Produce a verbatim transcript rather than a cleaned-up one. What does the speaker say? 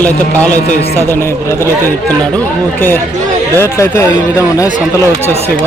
అయితే పాలు అయితే ఇస్తుందని బ్రదర్ అయితే చెప్తున్నాడు. ఓకే, రేట్లు అయితే ఈ విధంగా ఉన్నాయి సంతలో వచ్చేసి.